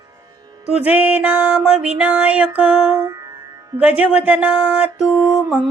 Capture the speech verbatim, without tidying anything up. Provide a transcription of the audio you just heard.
तुझे नाम विनायक, गजवदना तू.